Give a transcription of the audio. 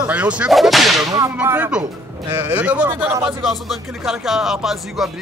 Mas eu sento a bandeira, eu não perdoo. É, eu vou tentando apaziguar, eu sou daquele cara que apazigua a briga.